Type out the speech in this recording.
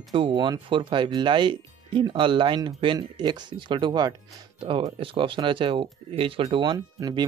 2 1 4 5 lie in a line when x equal to what? त यसको option रहेछ ए equal to 1 अनि be.